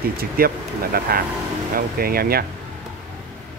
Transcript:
Thì trực tiếp là đặt hàng. Ok anh em nhé.